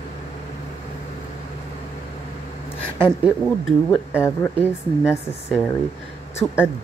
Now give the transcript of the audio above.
And it will do whatever is necessary to